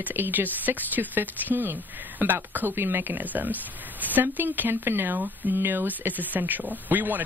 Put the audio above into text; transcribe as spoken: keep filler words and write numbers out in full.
Ages six to fifteen about coping mechanisms, something Ken Fennell knows is essential. We want to